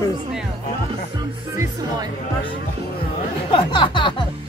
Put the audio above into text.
Svi su moji.